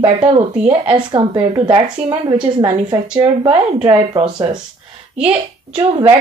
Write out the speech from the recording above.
Better होती है as compare to that cement which is manufactured by dry process. ये जो वेट